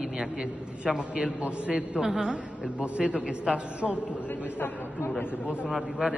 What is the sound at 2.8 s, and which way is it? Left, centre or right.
A man's voice, right.